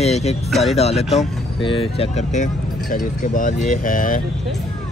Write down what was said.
एक एक सारी डाल लेता हूँ, फिर चेक करते हैं। अच्छा जी, उसके बाद ये है।